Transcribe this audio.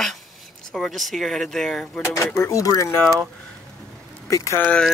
So we're just here headed there. We're Ubering now because.